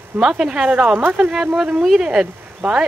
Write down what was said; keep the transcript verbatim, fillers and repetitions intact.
Muffin had it all. Muffin had more than we did, but